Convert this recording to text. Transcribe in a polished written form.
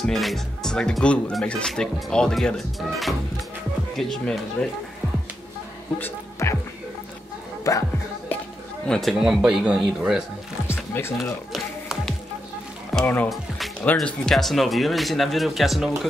Mayonnaise. It's like the glue that makes it stick all together. Get your mayonnaise, right? Oops. Bam. Bam. I'm gonna take one bite, you're gonna eat the rest. Start mixing it up. I don't know. I learned this from Casanova. You ever seen that video of Casanova cooking?